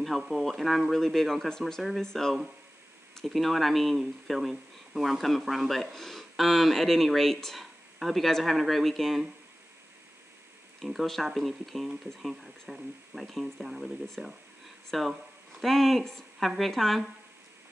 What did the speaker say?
Helpful, and I'm really big on customer service, so if you know what I mean, you feel me and where I'm coming from. But at any rate, I hope you guys are having a great weekend, and go shopping if you can, because Hancock's having, like, hands down a really good sale. So thanks. Have a great time.